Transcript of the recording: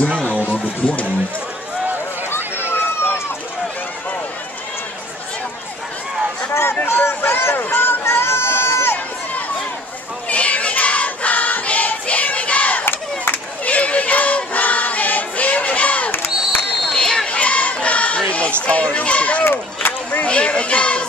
Down on the 20. Come on, defense, let's go. Here we go, Comets, here we go. Here we go, Comets, here we go. Here we go, Comets. Reed looks taller than 6'1".